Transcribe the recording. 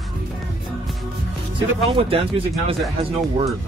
See, the problem with dance music now is that it has no words.